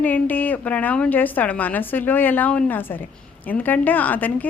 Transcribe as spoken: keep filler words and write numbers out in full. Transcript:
ఏంటి, ప్రణామం చేస్తాడు మనసులో ఎలా ఉన్నా సరే, ఎందుకంటే అతనికి.